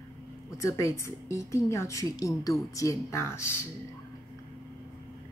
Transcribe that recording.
我这辈子一定要去印度见大师。